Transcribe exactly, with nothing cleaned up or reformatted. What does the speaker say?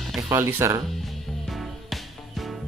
Equalizer.